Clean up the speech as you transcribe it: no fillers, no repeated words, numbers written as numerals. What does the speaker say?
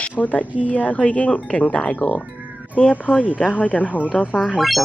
好得意啊！佢已經勁大個。呢一棵而家開緊好多花，係。